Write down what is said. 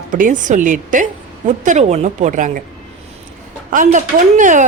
அப்படின்னு சொல்லிட்டு உத்தரவு ஒன்று போடுறாங்க. அந்த பொண்ணு